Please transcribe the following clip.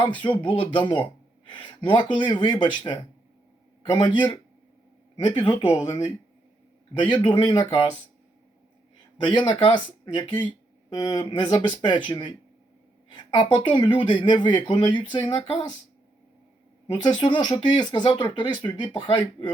Все було дано. Ну а коли, вибачте, командир непідготовлений, дає дурний наказ, дає наказ, який не забезпечений, а потім люди не виконають цей наказ. Ну це все одно, що ти сказав трактористу: йди пахай.